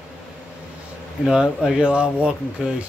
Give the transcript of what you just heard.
You know, I get a lot of walking because